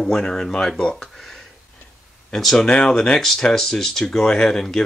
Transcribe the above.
Winner in my book. And so now the next test is to go ahead and give